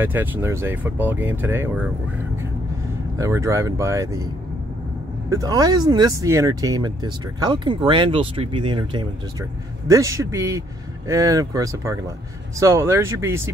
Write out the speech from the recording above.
Attention, there's a football game today. We're driving by the... Why isn't this the entertainment district? How can Granville Street be the entertainment district? This should be, and of course the parking lot. So there's your BC.